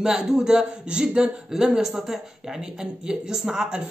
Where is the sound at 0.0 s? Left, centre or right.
Centre.